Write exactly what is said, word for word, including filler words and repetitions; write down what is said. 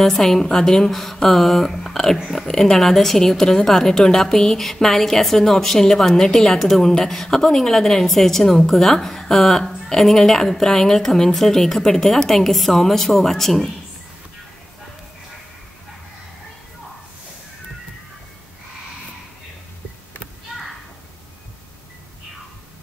Same അതിനും എന്താണ് അത് ശരി ഉത്തരം എന്ന് പറഞ്ഞിട്ടുണ്ട്. അപ്പോൾ ഈ മാലിക് ആസിഡ് എന്ന ഓപ്ഷനിൽ വന്നിട്ടില്ലാത്തത് കൊണ്ട് അപ്പോൾ നിങ്ങളതിനനുസരിച്ച് നോക്കുക. നിങ്ങളുടെ അഭിപ്രായങ്ങൾ കമൻസിൽ രേഖപ്പെടുത്തുക. Thank you so much for watching.